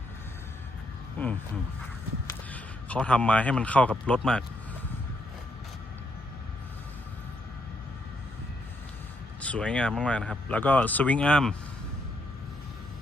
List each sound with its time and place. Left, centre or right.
1.2 s a sound: centre
2.5 s speech: centre
9.4 s speech: centre